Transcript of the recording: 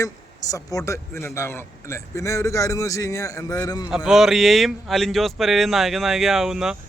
Support ഇതിനുണ്ടാവണം അല്ലേ? പിന്നെ ഒരു കാര്യം എന്ന് വെച്ച് കഴിഞ്ഞാൽ എന്തായാലും അപ്പോൾ റിയയും അലിൻ ജോസ് പെരേരയും നായക നായികയാവുന്ന.